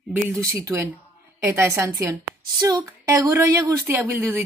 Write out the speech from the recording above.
bildu zituen. Eta esan zion, zuk egur horiek guztiak bildu.